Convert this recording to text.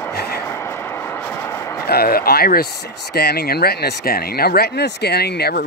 Iris scanning and retina scanning. Now, retina scanning never